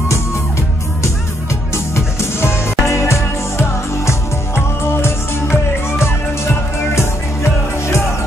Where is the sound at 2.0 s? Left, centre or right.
Left.